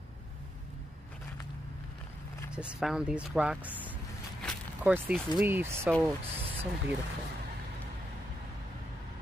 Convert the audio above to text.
Just found these rocks. Of course, these leaves, so, so beautiful.